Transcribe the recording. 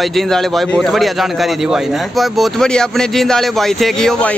भाई जींद वाले भाई बहुत बढ़िया जानकारी दी भाई ने। भाई बहुत बढ़िया अपने जींद वाले भाई थे कि यो भाई।